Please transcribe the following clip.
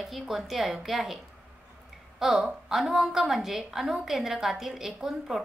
कोणते अयोग्य आहे? अ. अणुअंक म्हणजे अणुकेंद्रकातील एकूण.